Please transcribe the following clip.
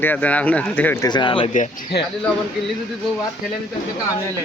দেন আপনার দিয়ে উঠতেছেন আলাই দিয়ে। খালি লবণ কিনলি যদি বউ ভাত খেলে নিতে আমি।